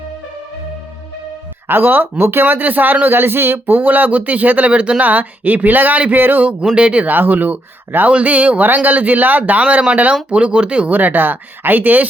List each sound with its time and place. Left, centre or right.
1.6 s a man's voice: right
6.4 s speech: right
7.1 s a man's voice: right
9.6 s speech: right
10.9 s a man's voice: right